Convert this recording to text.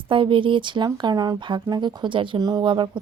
তাই বেরিয়েছিলাম, কারণ আমার ভাগনাকে খোঁজার জন্য। ও আবার।